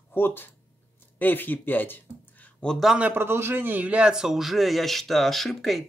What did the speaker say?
Ход fe5. Вот данное продолжение является уже, я считаю, ошибкой.